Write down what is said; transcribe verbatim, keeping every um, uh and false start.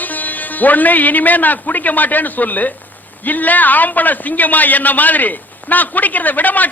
ஒண்ணு இனிமே நான் குடிக்க மாட்டேன்னு சொல்லு, இல்ல ஆம்பளை சிங்கமா என்ன மாதிரி நான் குடிக்கிறத விட மாட்டேன்.